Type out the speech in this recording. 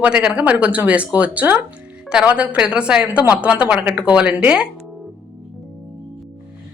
పోతే కనుక మరి కొంచెం వేసుకోవచ్చు. తర్వాత ఫిల్టర్ సాయంతో మొత్తం అంతా వడకట్టుకోవాలండి.